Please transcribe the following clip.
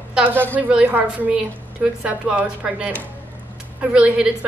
That was definitely really hard for me to accept while I was pregnant. I really hated